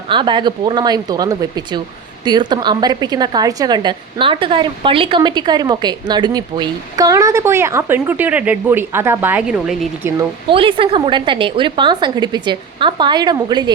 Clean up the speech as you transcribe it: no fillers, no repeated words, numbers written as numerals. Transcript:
ആ ബാഗ് പൂർണ്ണമായും തുറന്നു വെപ്പിച്ചു. തീർത്തും അമ്പരപ്പിക്കുന്ന കാഴ്ച കണ്ട് നാട്ടുകാരും പള്ളിക്കമ്മിറ്റിക്കാരുമൊക്കെ നടുങ്ങിപ്പോയി. കാണാതെ പോയ ആ പെൺകുട്ടിയുടെ ഡെഡ് ബോഡി അതാ ബാഗിനുള്ളിലിരിക്കുന്നു. പോലീസ് സംഘം ഉടൻ തന്നെ ഒരു പാ സംഘടിപ്പിച്ച് ആ പായുടെ മുകളിലേക്ക്